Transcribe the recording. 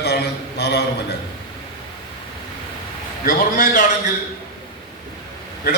ആണ് നാദാപുരം പഞ്ചായത്ത്. ഗവൺമെന്റ് ആണെങ്കിൽ.